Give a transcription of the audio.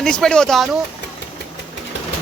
నిష్పెట్టి పోతాను.